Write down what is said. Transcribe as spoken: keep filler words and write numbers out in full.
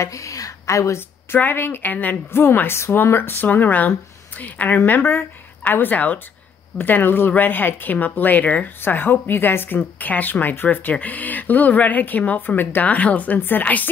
I was driving and then boom, I swung, swung around. And I remember I was out, but then a little redhead came up later. So I hope you guys can catch my drift here. A little redhead came out from McDonald's and said, I see